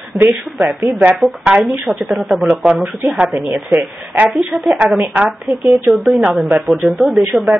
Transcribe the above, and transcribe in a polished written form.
দেশব্যাপী ব্যাপক আইনি সচেতনতামূলক কর্মসূচি হাতে নিয়েছে। একই সাথে আগামী 8 থেকে 14 নভেম্বর পর্যন্ত দেশব্যাপী।